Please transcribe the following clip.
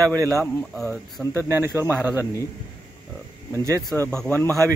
त्यावेळेला संत ज्ञानेश्वर महाराजांनी म्हणजेच भगवान महाविष्णू.